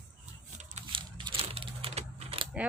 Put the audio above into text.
แล้ว